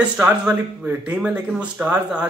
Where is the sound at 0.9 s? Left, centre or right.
Centre.